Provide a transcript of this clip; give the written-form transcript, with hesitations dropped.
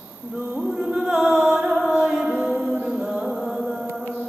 Durnalar ay durnalar.